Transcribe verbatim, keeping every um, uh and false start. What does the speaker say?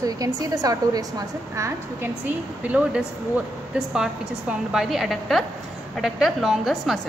So you can see the sartorius muscle, and you can see below this floor this part which is formed by the adductor, adductor longus muscle.